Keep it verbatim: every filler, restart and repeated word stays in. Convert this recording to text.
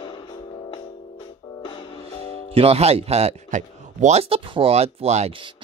You know, hey, hey, hey, why is the pride flag